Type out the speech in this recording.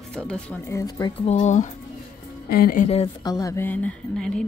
So this one is breakable and it is $11.99.